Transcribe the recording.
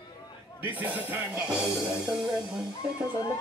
This is the time bomb. Like a red one, because I'm.